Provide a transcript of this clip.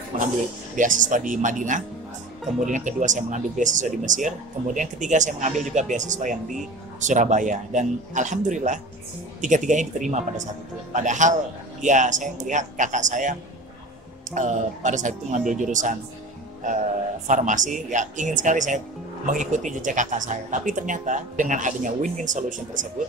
Mengambil beasiswa di Madinah, kemudian yang kedua saya mengambil beasiswa di Mesir, kemudian ketiga saya mengambil juga beasiswa yang di Surabaya. Dan alhamdulillah tiga-tiganya diterima pada saat itu. Padahal ya saya melihat kakak saya pada saat itu mengambil jurusan farmasi, ya ingin sekali saya mengikuti jejak kakak saya. Tapi ternyata dengan adanya win-win solution tersebut,